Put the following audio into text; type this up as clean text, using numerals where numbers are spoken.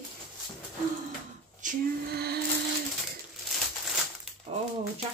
Jack. Oh, Jack.